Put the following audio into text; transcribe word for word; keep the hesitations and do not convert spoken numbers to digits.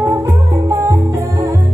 Kehormatan.